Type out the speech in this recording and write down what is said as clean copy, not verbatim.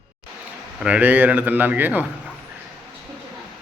Ready అయ్యారండి తినడానికి.